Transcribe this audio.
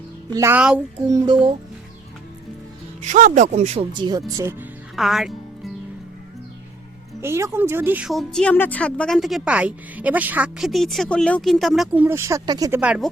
লাউ, কুমড়ো, সব রকম সবজি হচ্ছে। আর এইরকম যদি সবজি আমরা ছাদ বাগান থেকে পাই, এবার শাক খেতে ইচ্ছে করলেও কিন্তু আমরা কুমড়োর শাকটা খেতে পারবো।